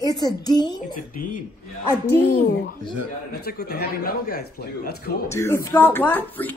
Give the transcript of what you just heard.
It's a Dean? It's a Dean. A Dean. Is it? That's like what the heavy metal guys play. That's cool. Dude, it's got what?